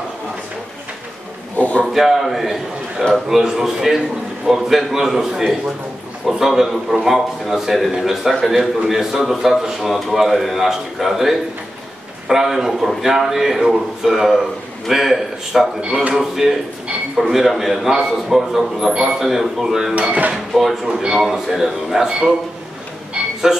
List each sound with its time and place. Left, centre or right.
1.6 s a sound: left
2.0 s a man's voice: centre
20.0 s speech: right
20.5 s a man's voice: centre